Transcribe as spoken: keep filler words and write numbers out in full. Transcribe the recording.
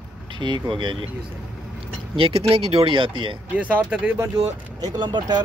ठीक हो गया जी। जी सर। ये कितने की जोड़ी आती है? ये सर तकरीबन जो एक नंबर टायर।